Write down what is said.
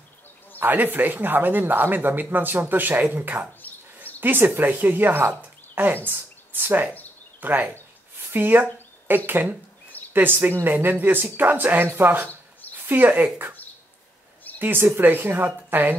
Alle Flächen haben einen Namen, damit man sie unterscheiden kann. Diese Fläche hier hat 1, 2, 3, 4 Ecken. Deswegen nennen wir sie ganz einfach Viereck. Diese Fläche hat 1,